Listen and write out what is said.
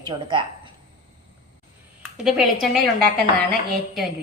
കൊടുക്കുക. ഇത് വെളിച്ചെണ്ണയിൽ ഉണ്ടാക്കുന്നതാണ് ഏറ്റവും രുചി.